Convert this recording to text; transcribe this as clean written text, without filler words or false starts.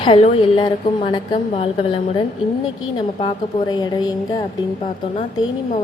Hello எல்லாருக்கும் வணக்கம், வாழ்க வளமுடன். இன்றைக்கி நம்ம பார்க்க போகிற இடம் எங்கே அப்படின்னு பார்த்தோன்னா தேனி.